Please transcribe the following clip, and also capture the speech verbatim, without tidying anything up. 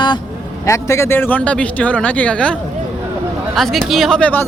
এক থেকে দেড় ঘন্টা বৃষ্টি হলো নাকি কাকা? আজকে কি হবে বাজার?